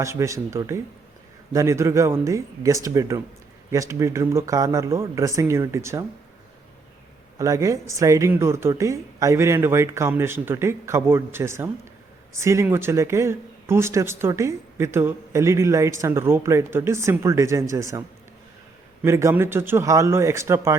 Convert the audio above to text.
Wash basin తోటి. దాని ఎదురుగా ఉంది guest bedroom. Guest బెడ్రూమ్లో కార్నర్లో డ్రెస్సింగ్ యూనిట్ ఇచ్చాం. అలాగే స్లైడింగ్ డోర్ తోటి Ivory and white combination తోటి కబోర్డ్ చేసాం. సీలింగ్ వచ్చేలేకే 2 స్టెప్స్ తోటి with LED lights and rope light తోటి సింపుల్ డిజైన్ చేసాం. మీరు గమనించవచ్చు, హాల్లో ఎక్స్ట్రా.